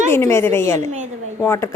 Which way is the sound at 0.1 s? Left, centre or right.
Centre.